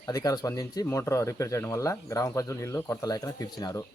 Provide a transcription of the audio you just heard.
అధికారులు స్పందించి motor repair చేయడం వల్ల గ్రామ ప్రజలు నీళ్లు కొరత లేకుండా తీర్చినారు.